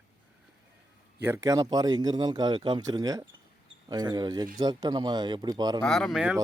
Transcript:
இயற்கையான பாறை எங்கே இருந்தாலும் காமிச்சிருங்க. எக்ஸாக்டாக நம்ம எப்படி பாறை மேல்.